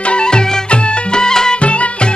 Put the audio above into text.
(no speech)